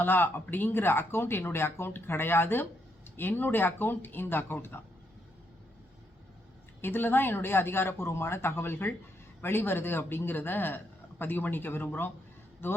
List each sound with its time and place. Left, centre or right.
0.0 s speech: left
6.8 s speech: left